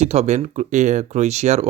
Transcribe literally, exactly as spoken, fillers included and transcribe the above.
হবেন ক্রোয়েশিয়ার।